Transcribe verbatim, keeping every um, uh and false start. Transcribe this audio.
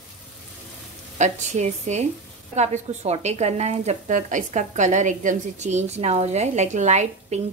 अच्छे से। आप इसको सौटे करना है जब तक इसका कलर एकदम से चेंज ना हो जाए, like light pink.